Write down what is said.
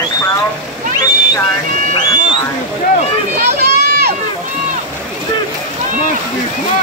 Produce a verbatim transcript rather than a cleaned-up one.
twelve, fifty yards butterfly. Come on, Sabine, come on.